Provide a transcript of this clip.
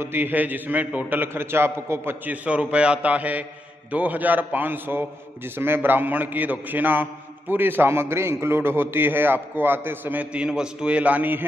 होती है, जिसमें टोटल खर्चा आपको 2500 रुपये आता है। 2500 जिसमें ब्राह्मण की दक्षिणा पूरी सामग्री इंक्लूड होती है। आपको आते समय 3 वस्तुएं लानी है।